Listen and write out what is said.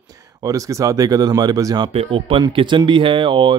और इसके साथ एक अदद हमारे पास यहाँ पे ओपन किचन भी है। और